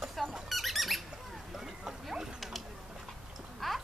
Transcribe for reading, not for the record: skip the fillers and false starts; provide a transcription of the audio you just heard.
Someone.